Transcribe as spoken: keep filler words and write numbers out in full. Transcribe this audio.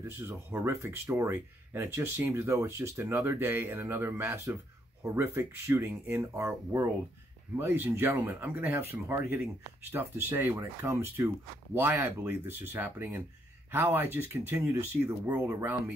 This is a horrific story, and it just seems as though it's just another day and another massive, horrific shooting in our world. Ladies and gentlemen, I'm gonna have some hard-hitting stuff to say when it comes to why I believe this is happening and how I just continue to see the world around me.